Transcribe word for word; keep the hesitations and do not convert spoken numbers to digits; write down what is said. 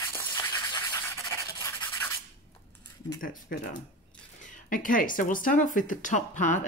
That's better. Okay, so we'll start off with the top part.